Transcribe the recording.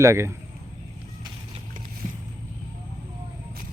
লাগে।